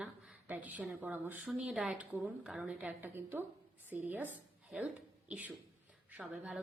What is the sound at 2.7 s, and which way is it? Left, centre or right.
A woman's voice, right.